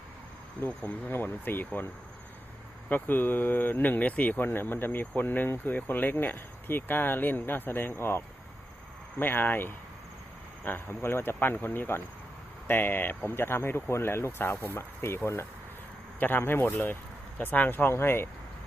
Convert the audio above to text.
ลูกผมทั้งหมดมันสี่คน ก็คือหนึ่งในสี่คนเนี่ย มันจะมีคนนึงคือไอ้คนเล็กเนี่ย ที่กล้าเล่นกล้าแสดงออก ไม่อาย ผมก็เลยว่าจะปั้นคนนี้ก่อน แต่ผมจะทำให้ทุกคนแหละลูกสาวผมอะสี่คนอะ จะทำให้หมดเลย จะสร้างช่องให้